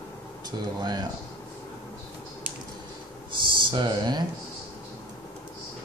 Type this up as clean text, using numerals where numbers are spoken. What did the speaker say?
To the layout. So.